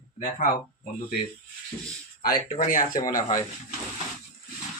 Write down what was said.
দেখাও বন্ধুদের। আর একটুখানি আছে মনে হয়।